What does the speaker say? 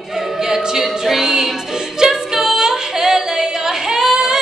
You get your dreams. Just go ahead, lay your head.